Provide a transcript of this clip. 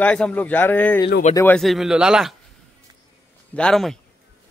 Guys, हम लोग जा रहे हैं। ये लो, बर्थडे बॉय से ही मिल लो। लाला, जा रहा हूँ मैं।